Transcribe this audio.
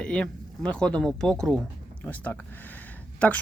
І ми ходимо по кругу. Ось так. Так.